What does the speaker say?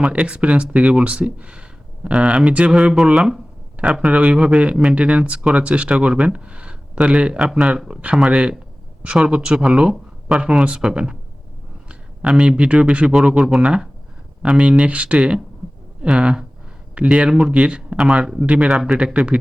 আমার এক্সপিরিয়েন্স থেকে বলছি। আমি যেভাবে বললাম আপনারা ওইভাবে মেনটেনেন্স করার চেষ্টা করবেন, তাহলে আপনার খামারে সর্বোচ্চ ভালো পারফরমেন্স পাবেন। আমি ভিডিও বেশি বড় করব না। আমি নেক্সটে লেয়ার মুরগির আমার ডিমের আপডেট একটা ভিডিও।